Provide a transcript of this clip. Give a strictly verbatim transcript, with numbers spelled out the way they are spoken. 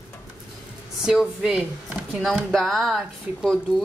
Se eu ver que não dá, que ficou duro,